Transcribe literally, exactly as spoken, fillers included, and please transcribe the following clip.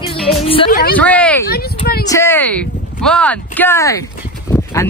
So, three, two, one, go! And